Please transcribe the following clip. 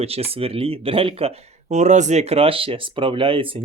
чи сверлі, дрелька в рази краще справляється.